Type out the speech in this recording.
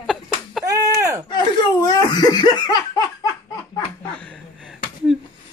Yeah. That's hilarious.